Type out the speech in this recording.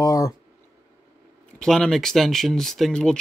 Plenum extensions. Things will